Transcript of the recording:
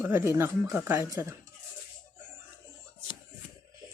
Baka di na ako makakain sa.